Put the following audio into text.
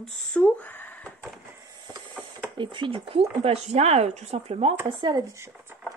Dessous. Et puis du coup, je viens tout simplement passer à la Big Shot.